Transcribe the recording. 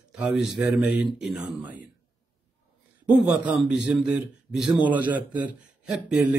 Taviz vermeyin, inanmayın. Bu vatan bizimdir, bizim olacaktır. Hep birlikte.